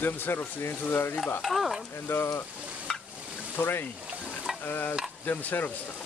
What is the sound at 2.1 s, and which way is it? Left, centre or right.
Speech, left.